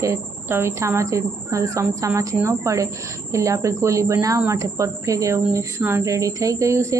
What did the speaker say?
કે તવીથામાંથી, ચમચામાંથી ન પડે. એટલે આપણે ગોલી બનાવવા માટે પરફેક્ટ એવું મિશ્રણ રેડી થઈ ગયું છે.